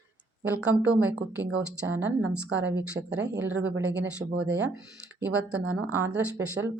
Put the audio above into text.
Welcome to my cooking house channel. ನಮಸ್ಕಾರ ವೀಕ್ಷಕರೇ, ಎಲ್ರಿಗೂ ಬೆಳಗಿನ ಶುಭೋದಯ. ಇವತ್ತು ನಾನು ಆಂಧ್ರ ಸ್ಪೆಷಲ್.